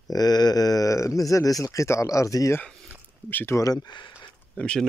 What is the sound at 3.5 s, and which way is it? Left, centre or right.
Speech, left.